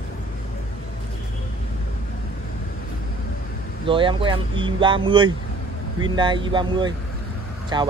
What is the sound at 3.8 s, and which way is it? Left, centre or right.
Speech, centre.